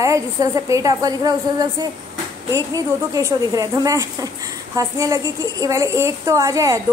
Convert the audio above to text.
है, जिस तरह से पेट आपका दिख रहा है उस तरह से एक नहीं दो दो केशव दिख रहे हैं। तो मैं हंसने लगी कि पहले एक तो आ जाए, दो।